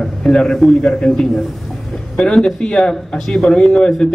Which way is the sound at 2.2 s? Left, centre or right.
Centre.